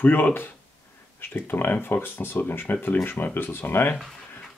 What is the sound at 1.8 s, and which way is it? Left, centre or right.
Speech, left.